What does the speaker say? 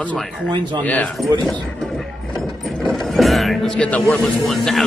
Some coins on those woodies. All right, let's get the worthless ones out.